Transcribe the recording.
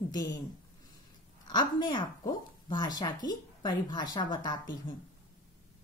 Then. अब मैं आपको भाषा की परिभाषा बताती हूँ।